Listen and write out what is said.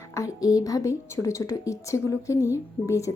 আর এইভাবেই ছোটো ছোটো ইচ্ছেগুলোকে নিয়ে বেঁচে।